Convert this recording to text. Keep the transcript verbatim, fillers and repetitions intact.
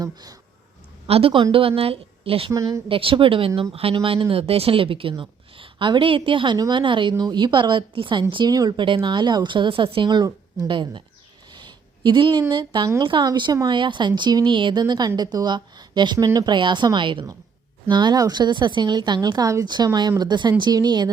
അത് കൊണ്ടുവന്നാൽ ലക്ഷ്മണൻ രക്ഷപ്പെടുമെന്നും ഹനുമാന് നിർദ്ദേശം ലഭിക്കുന്നു. അവിടെ എത്തിയ ഹനുമാൻ അറിയുന്നു ഈ പർവ്വതത്തിൽ സഞ്ജീവനി ഉൾപ്പെടെ നാല് ഔഷധ സസ്യങ്ങൾ ഉണ്ട് എന്ന്. ഇതിൽ നിന്ന് തങ്ങൾക്ക് ആവശ്യമായ സഞ്ജീവനി ഏതെന്ന് കണ്ടെത്തുക ലക്ഷ്മണന് പ്രയാസമായിരുന്നു. നാല് ഔഷധ സസ്യങ്ങളിൽ തങ്ങൾക്ക് ആവശ്യമായ മൃതസഞ്ജീവനി ഏതെന്ന്.